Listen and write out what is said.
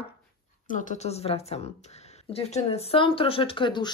No to to zwracam. Dziewczyny, są troszeczkę dłuższe.